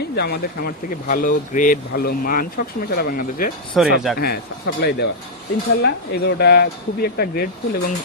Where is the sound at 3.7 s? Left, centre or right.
Centre.